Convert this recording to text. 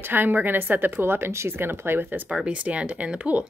Time we're going to set the pool up and she's going to play with this Barbie stand in the pool.